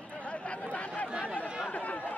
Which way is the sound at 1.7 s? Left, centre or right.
Left.